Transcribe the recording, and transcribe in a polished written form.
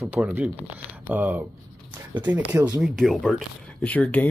Point of view. The thing that kills me, Gilbert, is you're a gay.